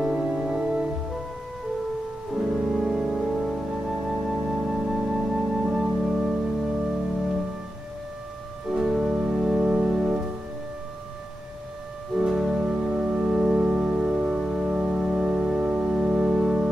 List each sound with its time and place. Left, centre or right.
0.0 s music: centre
2.3 s keyboard: centre
4.1 s music: centre
8.6 s organ: centre
12.2 s music: centre
14.1 s organ: centre